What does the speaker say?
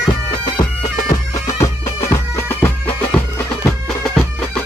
(no speech)